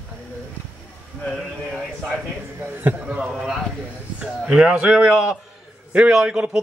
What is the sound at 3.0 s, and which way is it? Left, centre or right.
A man's voice, centre.